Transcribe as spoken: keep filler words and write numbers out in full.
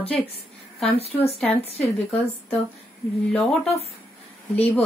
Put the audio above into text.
Projects comes to a standstill because the lot of labor.